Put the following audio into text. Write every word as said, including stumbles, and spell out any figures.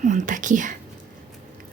Вон такі.